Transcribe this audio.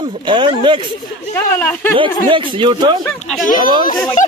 And next. Next, next, your turn. Come on.